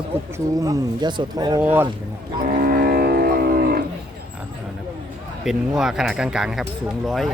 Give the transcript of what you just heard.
กุดชุมยโสธร เป็นงัวขนาดกลางๆนะครับ สูงร้อย